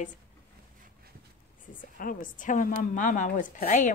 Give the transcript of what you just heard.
Says, I was telling my mama I was playing.